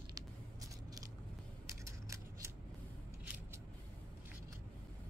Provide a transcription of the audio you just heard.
(no speech)